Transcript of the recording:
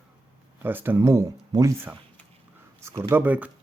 To jest ten muł, mulica z Kordoby,